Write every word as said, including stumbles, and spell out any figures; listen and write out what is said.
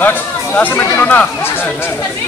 Εντάξει, άσε με την ονά.